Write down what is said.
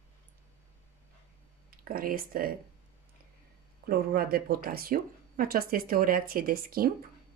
Care este clorura de potasiu. Aceasta este o reacție de schimb.